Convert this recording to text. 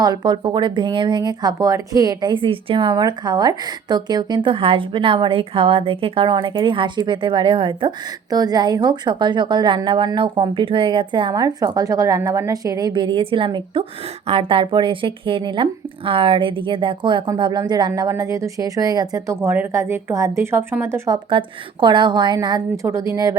অল্প অল্প করে ভেঙে ভেঙে খাবো আর কি, এটাই সিস্টেম আমার খাওয়ার। তো কেউ কিন্তু হাসবে না আমার এই খাওয়া দেখে, কারণ অনেকেরই হাসি পেতে পারে হয়তো। তো যাই হোক, সকাল সকাল রান্নাবান্নাও কমপ্লিট হয়ে গেছে আমার। সকাল সকাল রান্নাবান্না সেরেই বেরিয়েছিলাম একটু, আর তারপর এসে খেয়ে নিলাম। আর এদিকে দেখো এখন ভাবলাম যে রান্নাবান্না যেহেতু শেষ হয়ে গেছে তো ঘরের কাজে একটু হাত দিই। সব সময় তো সব কাজ করা হয় না, ছোটো দিনের।